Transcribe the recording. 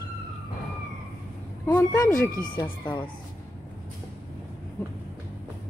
Вон там же кися осталась.